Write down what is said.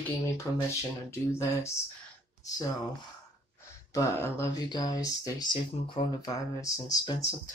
Gave me permission to do this. So, but I love you guys. Stay safe from coronavirus and spend some time.